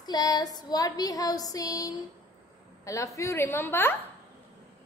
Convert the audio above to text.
Class, what we have seen? All of you remember?